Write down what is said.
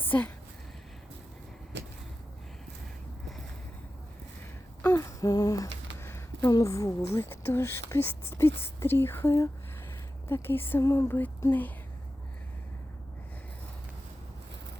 Все. Ага, он вулик теж під стріхою, такий самобитний.